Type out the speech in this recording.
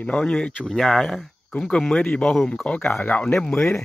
Nó như chủ nhà ấy, cúng cơm mới thì bao gồm có cả gạo nếp mới này.